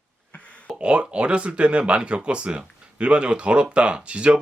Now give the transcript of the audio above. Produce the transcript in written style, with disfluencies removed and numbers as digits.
어렸을 때는 많이 겪었어요. 일반적으로 더럽다, 지저분.